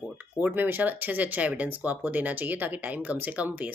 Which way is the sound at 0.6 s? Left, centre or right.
Right.